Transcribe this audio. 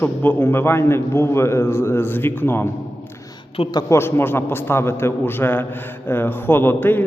Щоб умивальник був з вікном. Тут також можна поставити уже холодильник.